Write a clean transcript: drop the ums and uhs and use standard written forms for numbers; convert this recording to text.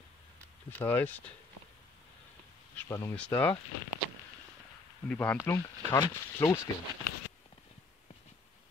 Das heißt, Spannung ist da und die Behandlung kann losgehen.